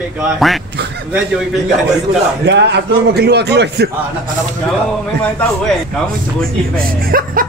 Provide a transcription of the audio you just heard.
Pegang. Sengaja bagi pegang sedap. Dah, aku memang keluar-keluar itu. Kamu memang tahu eh. Kamu cerdik eh.